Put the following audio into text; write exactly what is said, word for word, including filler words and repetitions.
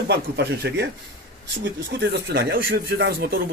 W banku w Parzęczewie, skuter do sprzedania. Ja już się wyprzedałem z motoru, bo